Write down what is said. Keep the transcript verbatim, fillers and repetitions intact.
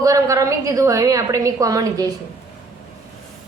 ગરમ કરવા મૂકી દીધું હોય, હવે આપણે મૂકવા માંડી જઈશું.